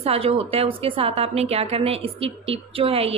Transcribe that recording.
सा जो होता है उसके साथ आपने क्या करना है, इसकी टिप जो है ये।